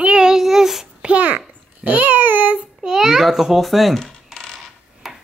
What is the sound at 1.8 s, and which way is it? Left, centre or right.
Babbling, right.